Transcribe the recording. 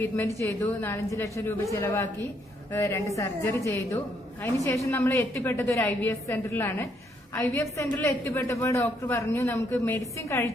Treatment ചെയ്തു, 4-5 ലക്ഷം രൂപ ചെലവാക്കി, 2 സർജറി ചെയ്തു. അതിനുശേഷം നമ്മൾ എത്തിപ്പെട്ടത് ഒരു IVF സെന്ററിലാണ്. IVF സെന്ററിൽ എത്തിപ്പെട്ടപ്പോൾ ഡോക്ടർ പറഞ്ഞു, നമുക്ക് മെഡിസിൻ.